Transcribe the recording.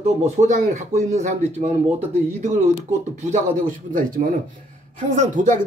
뭐 소장을 갖고 있는 사람도 있지만 뭐 어떻든 이득을 얻고 또 부자가 되고 싶은 사람 있지만은 항상 도자기.